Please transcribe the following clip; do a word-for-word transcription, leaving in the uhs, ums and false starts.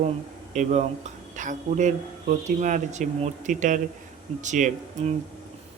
এবং ঠাকুরের প্রতিমার যে মূর্তিটার যে।